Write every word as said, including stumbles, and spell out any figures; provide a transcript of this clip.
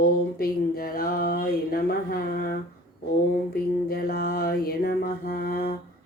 ஓம் பிங்களாய நமஹ. ஓம் பிங்களாய நமஹ.